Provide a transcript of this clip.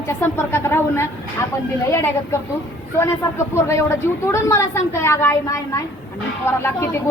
संपर्कात राहून आपण दिलं येड्यागत करतो. सोन्यासारखं पोरग एवढं जीव तोडून मला सांगतोय, अगं आई माय माय, आणि पोराला किती.